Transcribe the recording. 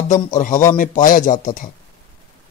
आदम और हवा में पाया जाता था।